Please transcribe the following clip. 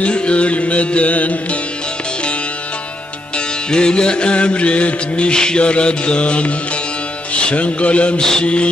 Ölmeden. Böyle emretmiş Yaradan, sen kalemsin.